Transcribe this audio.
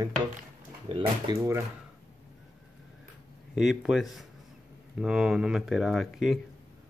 De la figura. Y pues no me esperaba aquí.